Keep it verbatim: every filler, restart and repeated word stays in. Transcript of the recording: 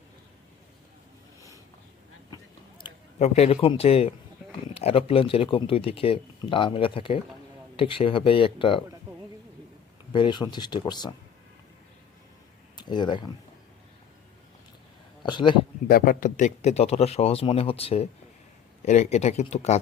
ব্যাপারটা এরকম যে অ্যারোপ্লেন যেরকম দুই দিকে ডানা মেলে থাকে, ঠিক সেভাবেই একটা ভেরিয়েশন সৃষ্টি করছে। এই যে দেখেন, আসলে ব্যাপারটা দেখতে যতটা সহজ মনে হচ্ছে, এটা কিন্তু কাজ।